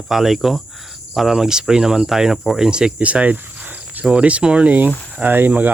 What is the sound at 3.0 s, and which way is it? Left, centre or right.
Cricket, right.